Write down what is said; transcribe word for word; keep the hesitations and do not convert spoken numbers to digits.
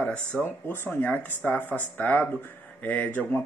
Ou sonhar que está afastado é, de alguma